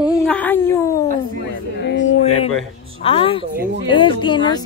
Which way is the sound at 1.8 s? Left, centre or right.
Left.